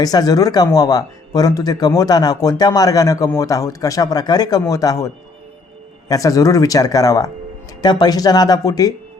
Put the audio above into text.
पैसा जरूर कमवावा, परंतु ते कमवताना कोणत्या मार्गानं कमवत आहोत, कशा प्रकारे कमवत आहोत याचा जरूर विचार करावा. त्या पैशाच्या नादापोटी.